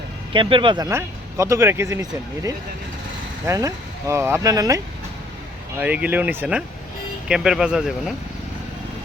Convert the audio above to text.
ক্যাম্পের বাজার না? কত করে কেজি নিছেন এটি জানেন না? ও, আপনার নেন নাই? এগুলোও নিছে না? ক্যাম্পের বাজার যাবো না?